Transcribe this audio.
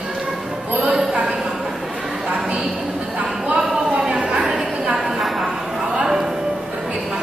Boleh kami makan. Tetapi tentang buah pohon yang ada di tengah-tengah taman Allah berfirman.